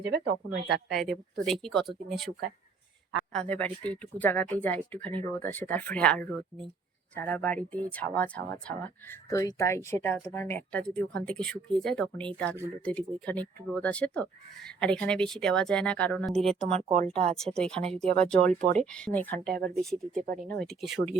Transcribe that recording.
যাবে তখন ওই তারটায় দেবো। তো দেখি কতদিনে শুকায়। আমাদের বাড়িতে এইটুকু জায়গাতেই যায় একটুখানি রোদ আসে, তারপরে আর রোদ নেই, সারা বাড়িতেই ছাওয়া ছাওয়া ছাওয়া। তো ওই তাই সেটা তোমার ম্যাটটা যদি ওখান থেকে শুকিয়ে যায় তখন এই তারগুলোতে দিব। এখানে একটু রোদ আসে তো, আর এখানে বেশি দেওয়া যায় না, কারণ মন্দিরের তোমার কলটা আছে, তো এখানে যদি আবার জল পড়ে এখানটায় আবার বেশি দিতে পারি না, ওইদিকে সরিয়ে।